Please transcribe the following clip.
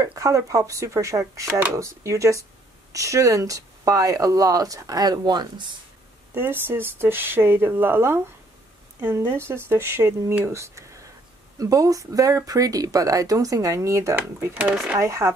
ColourPop Super Shadows, you just shouldn't buy a lot at once. This is the shade Lala, and this is the shade Muse. Both very pretty, but I don't think I need them because I have